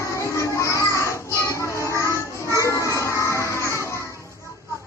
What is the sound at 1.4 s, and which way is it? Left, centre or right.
Music, left.